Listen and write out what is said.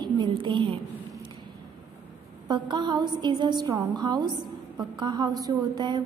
मिलते हैं। Pucca house is a strong house. पक्का हाउस जो होता है।